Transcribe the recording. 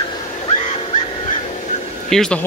Here's the whole